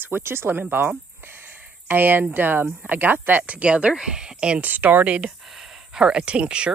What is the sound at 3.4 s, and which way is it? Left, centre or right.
A woman's voice, right.